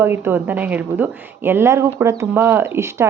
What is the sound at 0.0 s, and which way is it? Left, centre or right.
Speech, centre.